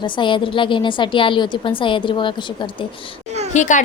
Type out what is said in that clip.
सह्याद्रीला घेण्यासाठी आली होती, पण सह्याद्री बघा कशी करते. ही काढ.